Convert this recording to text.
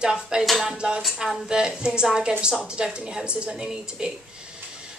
Off by the landlords and that things are getting sorted out in your houses when they need to be.